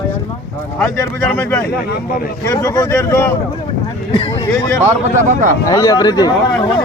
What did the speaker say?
હાલ 1350 રમેશભાઈ, 1300 કહું, 1300. 1250 પાકા. આઈ ગયા પ્રીતિ.